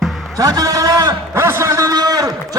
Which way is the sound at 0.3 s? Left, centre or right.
Right.